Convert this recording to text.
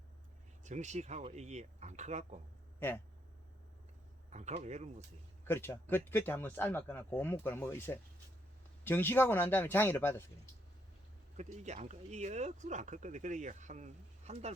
정식하고 이게 안 커갖고. 예. 안 커갖고 얘를 무세요. 그렇죠. 그때 한번 삶았거나 구워 먹거나 뭐 있어요. 정식하고 난 다음에 장애를 받았어. 그래. 근데 이게 안 커, 이게 억수로 안 컸거든. 그래 이게 한 달.